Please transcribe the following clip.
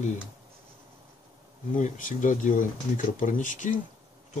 Мы всегда делаем микропарнички. Кто